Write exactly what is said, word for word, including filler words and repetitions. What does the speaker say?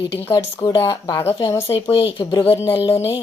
Greeting cards కూడా బాగా famous అయిపోయాయి. ఫిబ్రవరి నెలలోనే.